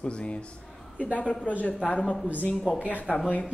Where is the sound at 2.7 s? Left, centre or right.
Left.